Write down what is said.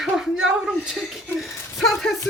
Yavrum çek. Zaten.